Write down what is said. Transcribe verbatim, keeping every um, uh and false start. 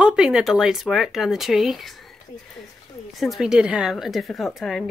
Hoping that the lights work on the tree. Please, please, please. Since we did have a difficult time.